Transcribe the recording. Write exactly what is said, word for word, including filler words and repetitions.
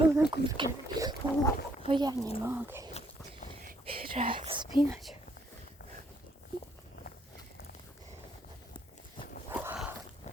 Na górkę. Bo ja nie mogę się trzeba wspinać.